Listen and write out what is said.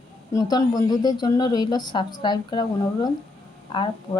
নতুন বন্ধুদের জন্য রইল সাবস্ক্রাইব করা অনুরোধ। আর।